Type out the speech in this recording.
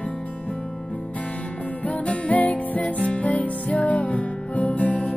I'm gonna make this place your home.